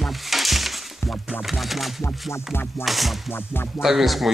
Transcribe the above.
Tak więc, moi